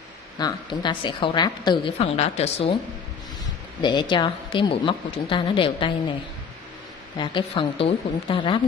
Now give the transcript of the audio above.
Đó, chúng ta sẽ khâu ráp từ cái phần đó trở xuống để cho cái mũi móc của chúng ta nó đều tay nè, và cái phần túi của chúng ta ráp.